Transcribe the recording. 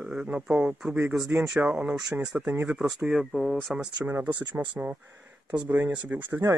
No, po próbie jego zdjęcia ono już się niestety nie wyprostuje, bo same strzemiona dosyć mocno to zbrojenie sobie usztywniają.